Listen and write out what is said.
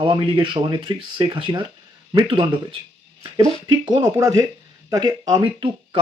আওয়ামী লীগের সভানেত্রী শেখ হাসিনার মৃত্যুদণ্ড হয়েছে এবং ঠিক কোন অপরাধে তাকে আমৃত্যু।